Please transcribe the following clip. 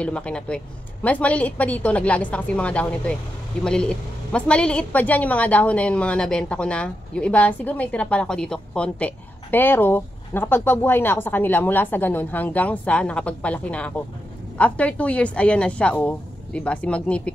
Lumaki na to eh. Mas maliliit pa dito, naglagas na kasi yung mga dahon nito eh. Yung maliliit. Mas maliliit pa dyan yung mga dahon na yung mga nabenta ko na. Yung iba, siguro may tira pala ako dito, konti. Pero, nakapagpabuhay na ako sa kanila mula sa ganun hanggang sa nakapagpalaki na ako. After 2 years, ayan na siya oh. Diba? Si Magnific.